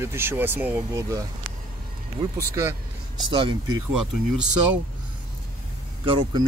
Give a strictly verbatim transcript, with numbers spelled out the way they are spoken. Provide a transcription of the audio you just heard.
две тысячи восьмого года выпуска. Ставим перехват универсал. Коробка.